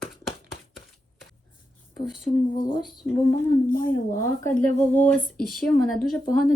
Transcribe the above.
По всьому волоссю, бо в мене немає лака для волос. І ще в мене дуже погано.